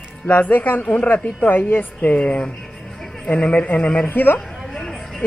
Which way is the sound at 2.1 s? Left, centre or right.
Left.